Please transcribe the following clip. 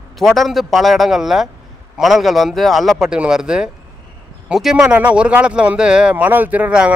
தொடர்ந்து பல இடங்களில் மணல்கள் வந்து அள்ளப்பட்டுன்னு வருது. முக்கியமாக என்னென்னா, ஒரு காலத்தில் வந்து மணல் திருடுறாங்க.